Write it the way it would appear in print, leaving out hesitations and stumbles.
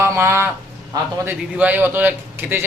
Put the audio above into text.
মা আর তোমাদের দিদিভাই অতটা খেতে।